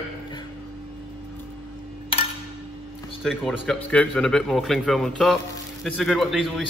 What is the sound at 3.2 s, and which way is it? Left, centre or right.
A man's voice, centre.